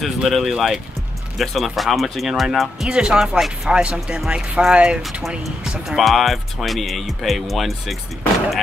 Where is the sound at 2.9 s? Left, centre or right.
Centre.